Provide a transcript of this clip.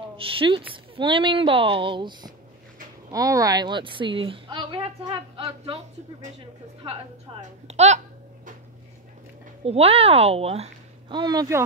Shoots flaming balls. All right, let's see. Oh, we have to have adult supervision because taught as a child. Wow. I don't know if y'all